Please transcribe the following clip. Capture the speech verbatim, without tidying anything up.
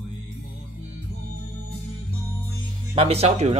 ba mươi sáu triệu.